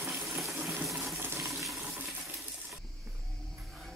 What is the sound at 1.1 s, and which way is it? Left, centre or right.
Water, right.